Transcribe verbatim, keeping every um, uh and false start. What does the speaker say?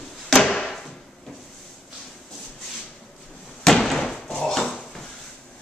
Oh.